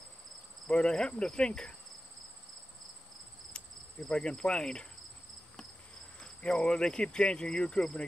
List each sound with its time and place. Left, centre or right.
0.7 s speech: centre
4.1 s speech: centre
6.1 s speech: centre